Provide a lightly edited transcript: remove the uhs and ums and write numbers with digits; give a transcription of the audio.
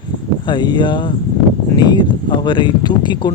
ஐயா, நீர் அவரை தூக்கிக்.